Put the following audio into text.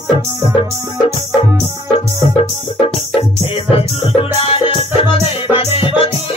ଏ ଶାଶୁ ବୁଢ଼ାର ସର୍ବ ଦେବା ଦେବତୀ।